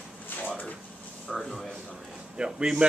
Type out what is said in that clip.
Water. Or no, we haven't done that yet. Yeah, we met.